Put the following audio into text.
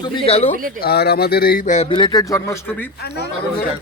গেল আর আমাদের এই বিলেটেড জন্মাষ্টমী পালন হলো।